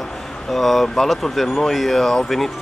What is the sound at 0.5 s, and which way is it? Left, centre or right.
Speech, centre.